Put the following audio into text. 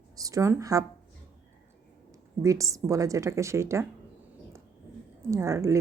Stone, half bits বলে যেটাকে সেইটা। আর।